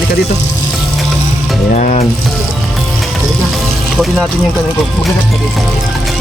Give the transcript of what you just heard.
Halika dito. Ayan. Halika. Kunin natin yung kanin ko. Maghanap ka dito.